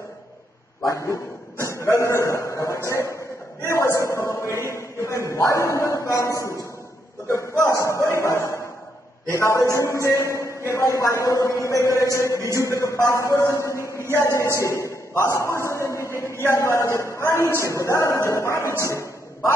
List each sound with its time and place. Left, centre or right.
0.8 s a man's voice: left
13.9 s speech: right
14.3 s a man's voice: left